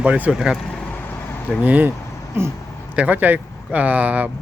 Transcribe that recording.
บริสุทธิ์นะครับ อย่างนี้ แต่เข้าใจ